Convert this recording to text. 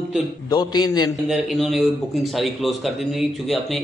तो 2-3 दिन अंदर इन्होंने बुकिंग सारी क्लोज कर दी, क्योंकि अपने।